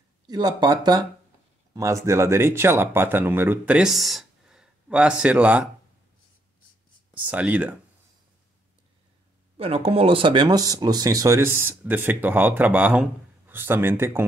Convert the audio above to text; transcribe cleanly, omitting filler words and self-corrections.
Y la pata más de la derecha, la pata número 3, va a ser la salida. Bueno, como lo sabemos, los sensores de efecto Hall trabajan justamente con